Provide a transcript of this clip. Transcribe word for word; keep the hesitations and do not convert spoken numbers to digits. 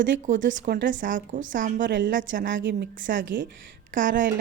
ಕುದಿ ಕುದಿಸ್ಕೊಂಡ್ರೆ ಸಾಕು, ಸಾಂಬಾರೆಲ್ಲ ಚೆನ್ನಾಗಿ ಮಿಕ್ಸಾಗಿ ಖಾರ ಎಲ್ಲ.